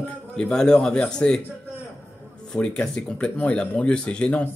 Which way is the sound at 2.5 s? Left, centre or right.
Centre.